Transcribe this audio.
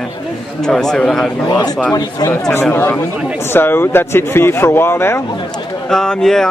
Try to see what I had in the last lap, so it turned out alright. So that's it for you for a while now? Yeah,